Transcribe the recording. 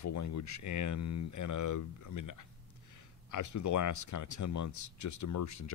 Language, and I mean, I've spent the last kind of 10 months just immersed in